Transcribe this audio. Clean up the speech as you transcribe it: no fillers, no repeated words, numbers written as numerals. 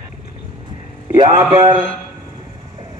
यहां पर।